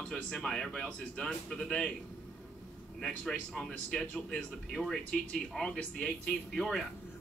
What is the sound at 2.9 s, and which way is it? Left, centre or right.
Speech, centre.